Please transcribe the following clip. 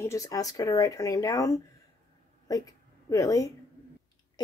He just asked her to write her name down. Like, really?